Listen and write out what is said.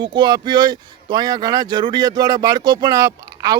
બુકો આપી હોય તો અહીંયા ઘણા જરૂરિયાતવાળા બાળકો પણ.